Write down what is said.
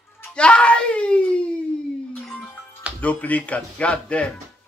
Jaj! Duplikat, god damn.